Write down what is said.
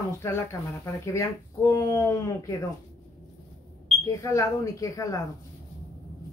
Mostrar la cámara para que vean cómo quedó. Qué jalado ni qué jalado.